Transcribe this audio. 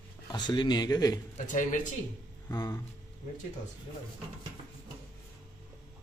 असली नहीं है क्या ये? अच्छा ये मिर्ची? हाँ। मिर्ची तो असली है भाई।